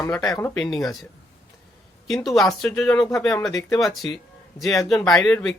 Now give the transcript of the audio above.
মামলাটা এখনো পেন্ডিং আছে। কিন্তু আশ্চর্যজনকভাবে আমরা দেখতে পাচ্ছি যে একজন বাইরের ব্যক্তি।